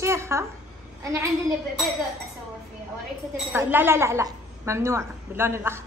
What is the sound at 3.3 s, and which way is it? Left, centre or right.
A woman's voice, centre.